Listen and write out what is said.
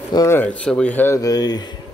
All right, so we have a